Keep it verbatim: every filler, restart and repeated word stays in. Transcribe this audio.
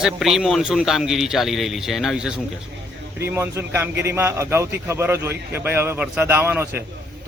Pre monsoon કામગીરી ચાલી રહેલી છે, એના વિશે શું કહેશો? પ્રી મોન્સૂન કામગીરીમાં અગાઉથી ખબર જ હોય કે ભાઈ, હવે વરસાદ આવવાનો છે.